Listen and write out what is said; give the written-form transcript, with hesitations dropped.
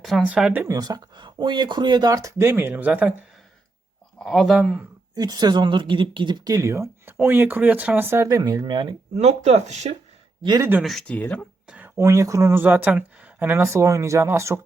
Transfer demiyorsak Onyekuru'ya da artık demeyelim. Zaten adam 3 sezondur gidip gidip geliyor. Onyekuru'ya transfer demeyelim yani. Nokta atışı geri dönüş diyelim. Onyekuru'nun zaten hani nasıl oynayacağını az çok